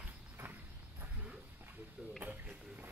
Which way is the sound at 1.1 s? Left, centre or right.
Right.